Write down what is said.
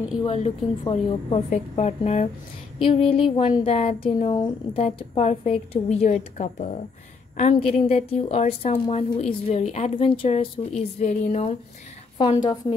You are looking for your perfect partner. You really want that, that perfect weird couple. I'm getting that you are someone who is very adventurous, who is very, fond of